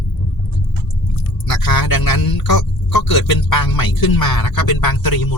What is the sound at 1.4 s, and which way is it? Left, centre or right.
Speech, left.